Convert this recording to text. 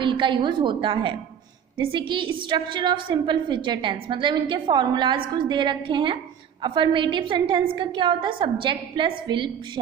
Will का use होता है। जैसे कि structure of simple future tense, मतलब इनके फॉर्मूलाज कुछ दे रखे हैं। अफर्मेटिव सेंटेंस का क्या होता है? Subject plus will.